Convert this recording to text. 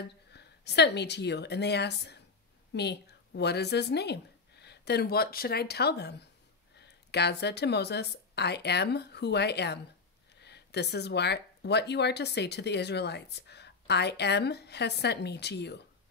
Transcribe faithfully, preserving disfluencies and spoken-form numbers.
Sent me to you, and they ask me, what is his name? Then what should I tell them? God said to Moses, I am who I am. This is what, what you are to say to the Israelites. I am has sent me to you.